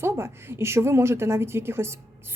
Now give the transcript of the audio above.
Особа, і що ви можете навіть в якихось.